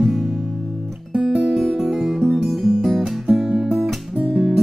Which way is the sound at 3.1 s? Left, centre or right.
Centre.